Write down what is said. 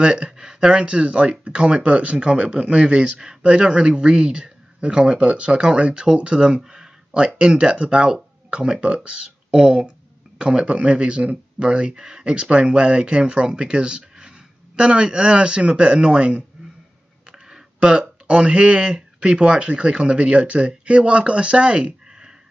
They're into like comic books and comic book movies, but they don't really read the comic books, so I can't really talk to them like in depth about comic books or comic book movies and really explain where they came from, because then I seem a bit annoying. But on here, people actually click on the video to hear what I've got to say.